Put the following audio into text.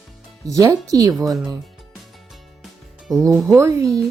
Які вони? Лугові.